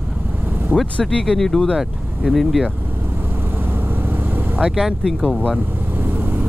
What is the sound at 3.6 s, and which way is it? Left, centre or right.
Vehicle, right.